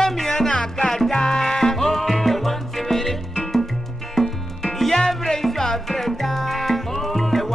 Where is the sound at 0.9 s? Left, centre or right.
Centre.